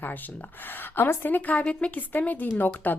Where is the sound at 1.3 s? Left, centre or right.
Left.